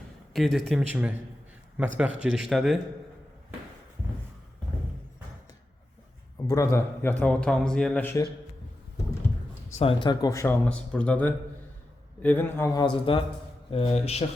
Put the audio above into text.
Qeyd etdiyim kimi mətbəx girişdədir. Burada yataq otağımız yerləşir. Sanitar qovşağımız buradadır. Evin hal-hazırda işıq.